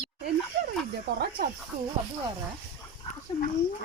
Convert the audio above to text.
എനിക്കറിയില്ല, കൊറേ ചത്തു, അത് വേറെ. പക്ഷെ.